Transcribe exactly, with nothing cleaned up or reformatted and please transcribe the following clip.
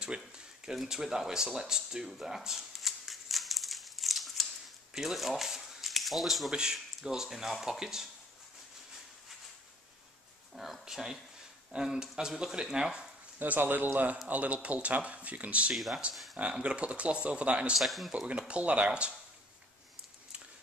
It, get into it that way. So let's do that. Peel it off. All this rubbish goes in our pocket. Okay, and as we look at it now, there's our little, uh, our little pull tab, if you can see that. Uh, I'm gonna put the cloth over that in a second, but we're gonna pull that out.